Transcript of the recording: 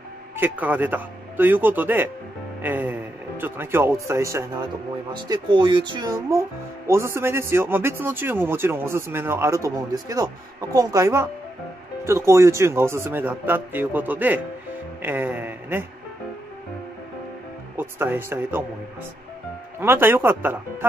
結果が出たということで、ちょっとね、今日はお伝えしたいなと思いまして、こういうチューンもおすすめですよ。まあ、別のチューンももちろんおすすめのあると思うんですけど、今回はちょっとこういうチューンがおすすめだったっていうことで、ね、お伝えしたいと思います。またよかったら、